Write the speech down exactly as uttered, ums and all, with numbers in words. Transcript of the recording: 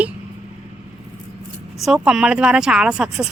So కొమ్మల ద్వారా చాలా సక్సెస్.